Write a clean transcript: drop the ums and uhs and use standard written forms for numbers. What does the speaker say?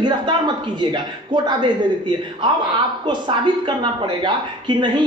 गिरफ्तार मत कीजिएगा, कोर्ट आदेश दे देती है। अब आपको साबित करना पड़ेगा कि नहीं।